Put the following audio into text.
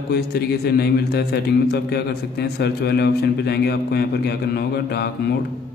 आपको इस तरीके से नहीं मिलता है सेटिंग में तो आप क्या कर सकते हैं, सर्च वाले ऑप्शन पे जाएंगे। आपको यहाँ पर क्या करना होगा, डार्क मोड।